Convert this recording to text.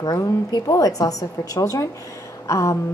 Grown people, it's also for children.